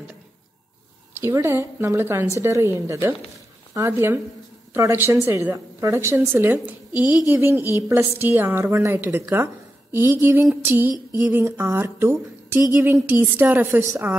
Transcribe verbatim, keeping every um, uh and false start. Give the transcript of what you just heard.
ഇവിടെ നമ്മൾ കൺസിഡർ ചെയ്യേണ്ടത് ആദ്യം പ്രൊഡക്ഷൻസ് എഴുതുക. പ്രൊഡക്ഷൻസിൽ E giving E plus T R one ആയിട്ട് എടുക്കുക, E giving T giving R two, T giving T star F S R.